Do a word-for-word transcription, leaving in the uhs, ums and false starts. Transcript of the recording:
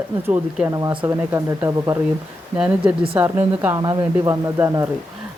എന്ന് ചോദിക്കുകയാണ് വാസവനെ കണ്ടിട്ട്. അപ്പോൾ പറയും, ഞാൻ ജഡ്ജി സാറിനെ ഒന്ന് കാണാൻ വേണ്ടി വന്നതാണ് പറയും.